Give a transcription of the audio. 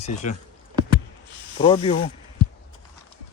Тисячі пробігу.